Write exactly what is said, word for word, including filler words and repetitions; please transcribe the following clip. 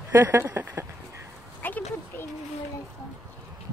I can put baby Melissa.